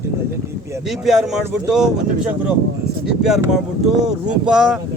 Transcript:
DPR ಮಾಡಿಬಿಟ್ಟು, ಒಂದು ನಿಮಿಷ ಗುರು, DPR ಮಾಡಿಬಿಟ್ಟು ರೂಪಾ.